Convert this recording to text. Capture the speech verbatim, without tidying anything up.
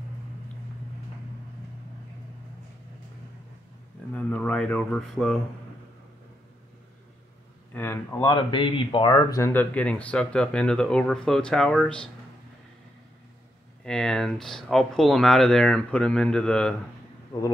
And then the right overflow. And a lot of baby barbs end up getting sucked up into the overflow towers. And I'll pull them out of there and put them into the, the little